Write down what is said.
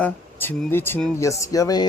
ఛింది ఛింద్యస్య.